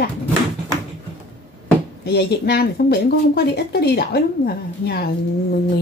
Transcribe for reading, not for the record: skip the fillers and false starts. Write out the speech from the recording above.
Về Việt Nam thì sóng biển cũng không có đi, ít có đi đổi lắm, nhờ người.